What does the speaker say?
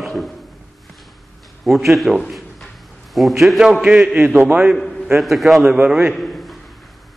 Учителки. Учителки и дома им е така не върви.